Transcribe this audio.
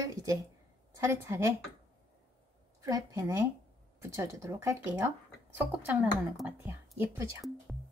이제 차례차례 프라이팬에 붙여주도록 할게요. 소꿉장난하는 것 같아요. 예쁘죠?